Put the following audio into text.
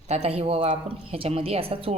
तर आता ही ओवा आपण ह्याच्यामध्ये असा चोळून.